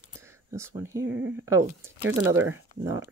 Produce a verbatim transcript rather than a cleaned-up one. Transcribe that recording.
This one here. Oh, here's another not